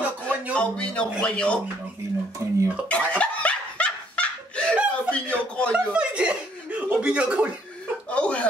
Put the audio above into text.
Coño. Albino Coño. Albino Coño. Albino Coño. Albino Coño. Oh.